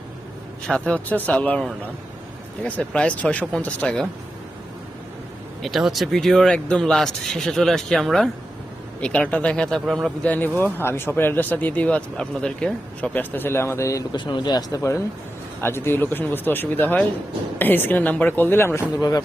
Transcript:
সাথে হচ্ছে সালোয়ার ওড়না, ঠিক আছে? প্রাইস 650 টাকা। এটা হচ্ছে ভিডিওর একদম লাস্ট, শেষে চলে আসছি আমরা। এই কালারটা দেখায় তারপর আমরা বিদায় নিব। আমি শপের অ্যাড্রেসটা দিয়ে দিব আপনাদেরকে। শপে আসতে চাইলে আমাদের এই লোকেশন অনুযায়ী আসতে পারেন। আর যদি লোকেশন বুঝতে অসুবিধা হয়, স্ক্রিনের নাম্বারে কল দিলে আমরা সুন্দরভাবে।